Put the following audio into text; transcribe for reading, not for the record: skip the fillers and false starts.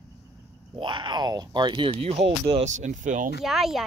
Wow. All right, here, you hold this and film. Yeah.